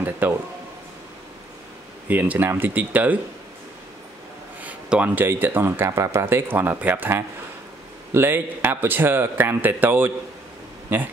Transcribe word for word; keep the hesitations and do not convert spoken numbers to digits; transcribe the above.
តែតូចរៀនចំណាំតិចតិចទៅតន់និយាយតទៅនឹងការប្រើប្រាស់ទេគ្រាន់តែប្រាប់ថាលេខ aperture កាន់តែតូចណា។